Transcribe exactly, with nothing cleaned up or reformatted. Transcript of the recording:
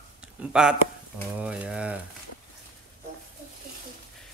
Empat. Oh ya.